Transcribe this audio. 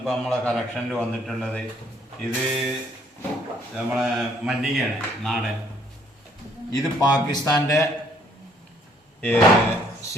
ഇപ്പം നമ്മളെ കളക്ഷനിൽ വന്നിട്ടുള്ളത് ഇത് നമ്മളെ മല്ലികയാണ്, നാടൻ. ഇത് പാകിസ്ഥാന്റെ.